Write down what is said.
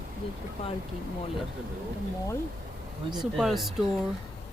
যে একটা পার্কিং মলের, একটা মল, সুপার স্টোর।